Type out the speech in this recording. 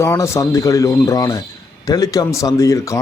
பிரதான சந்திகளில் ஒன்றான டெலிகாம் சந்தியில்.